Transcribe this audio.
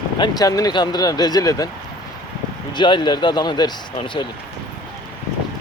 Hem kendini kandıran, rezil eden bu cahilleri de adam ederiz. Onu söyleyeyim.